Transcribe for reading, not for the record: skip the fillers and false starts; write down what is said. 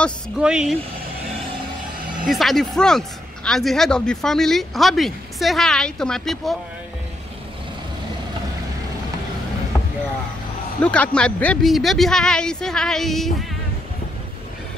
Just going. He's at the front as the head of the family. Hubby, say hi to my people. Look at my baby. Baby, hi. Say hi.